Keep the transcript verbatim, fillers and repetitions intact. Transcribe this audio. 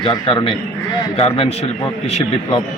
যার কারণে গার্মেন্টস শিল্প, কৃষি বিপ্লব।